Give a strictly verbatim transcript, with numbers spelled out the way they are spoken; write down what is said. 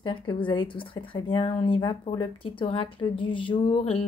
J'espère que vous allez tous très très bien. On y va pour le petit oracle du jour.